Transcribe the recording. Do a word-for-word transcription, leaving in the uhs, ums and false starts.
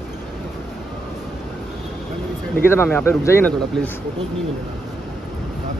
Nikita ma'am यहाँ पे रुक जाइए ना थोड़ा प्लीज़। फोटोज नहीं मिलेगा।